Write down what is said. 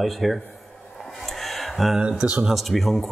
Here. This one has to be hung.